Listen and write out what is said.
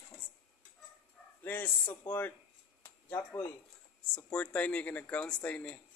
Please support Japoy. Support tayo ni kay nagkaon tayo ni.